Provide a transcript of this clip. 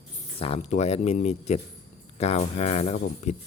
3 ตัวแอดมินมี 795 นะครับผมผิด